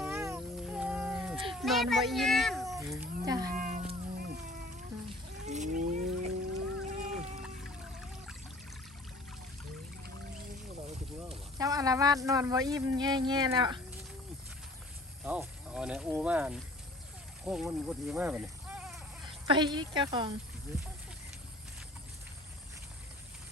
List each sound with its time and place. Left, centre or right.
0.0 s cat: centre
1.5 s a child's voice: centre
3.5 s a sound: right
6.8 s music: right
10.8 s speech: centre
15.2 s a woman's voice: centre